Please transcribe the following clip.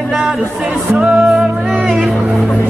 Now to say sorry.